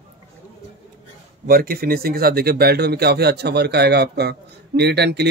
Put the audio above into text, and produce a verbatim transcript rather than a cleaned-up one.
Work की finishing के साथ देखिए बेल्ट में भी काफी अच्छा वर्क आएगा आपका, neat and clean.